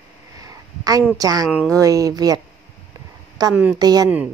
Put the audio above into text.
Anh chàng người Việt cầm tiền.